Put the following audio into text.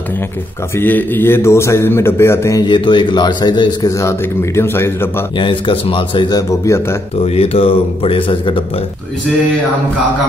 हैं कि काफी ये दो साइज में डब्बे आते हैं। ये तो एक लार्ज साइज है, इसके साथ एक मीडियम साइज डब्बा या इसका स्मॉल साइज है वो भी आता है। तो ये तो बड़े साइज का डब्बा है। तो इसे हम कहाँ कहाँ